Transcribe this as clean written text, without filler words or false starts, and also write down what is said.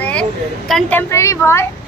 Contemporary boy.